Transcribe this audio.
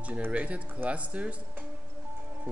Generated clusters.